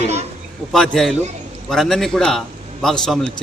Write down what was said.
ఉపాధ్యాయులు వారందరినీ కూడా భాగస్వాములు.